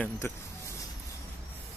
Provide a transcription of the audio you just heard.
Niente.